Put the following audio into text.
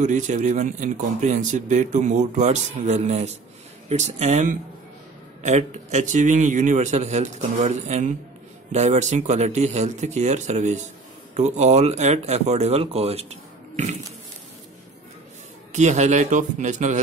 Reach everyone in comprehensive way to move towards wellness. Its aim at achieving universal health coverage and diversing quality health care service to all at affordable cost. Key highlight of National Health.